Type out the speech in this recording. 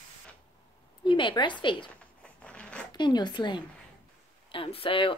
You may breastfeed in your sling. So